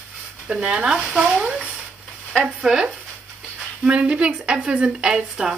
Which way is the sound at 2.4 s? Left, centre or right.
Centre.